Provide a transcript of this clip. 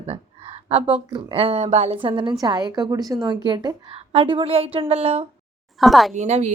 അപ്പോൾ ബാലചന്ദ്രൻ ചായയൊക്കെ കുടിച്ച് നോക്കിയിട്ട് അടിപൊളിയായിട്ടുണ്ടല്ലോ. അപ്പോൾ അലീന.